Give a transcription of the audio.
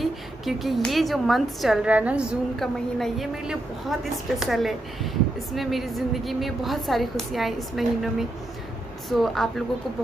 क्योंकि ये जो मंथ चल रहा है ना, जून का महीना, ये मेरे लिए बहुत स्पेशल है। इसमें मेरी ज़िंदगी में बहुत सारी खुशियाँ आई इस महीनों में। सो आप लोगों को।